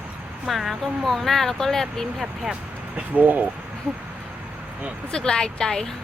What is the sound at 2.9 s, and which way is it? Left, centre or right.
Speech, right.